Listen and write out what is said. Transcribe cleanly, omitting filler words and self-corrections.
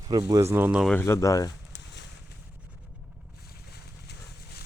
Приблизно воно виглядає.